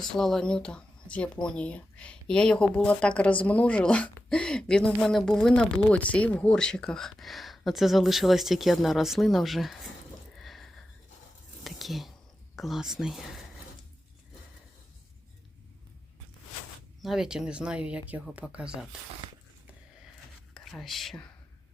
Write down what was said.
Прислала Нюта з Японії. Я його була так розмножила. Він у мене був і на блоці, і в горщиках. А це залишилась тільки одна рослина вже. Такий класний. Навіть я не знаю, як його показати краще.